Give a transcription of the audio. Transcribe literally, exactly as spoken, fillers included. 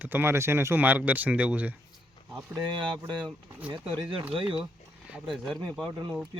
તો તમારે છે ને શું માર્ગદર્શન દેવું છે? આપણે આપણે મેં તો રિઝલ્ટ જોયું. આપણે ઝર્મી પાવડરનો ઉપયોગ.